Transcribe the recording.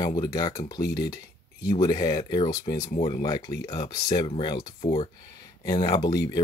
Would have got completed, you would have had Errol Spence more than likely up 7 rounds to 4. And I believe